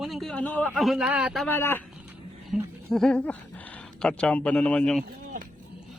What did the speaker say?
Kunin ko yung ano, hawakan mo na. Tama na. Katsamba na naman yung.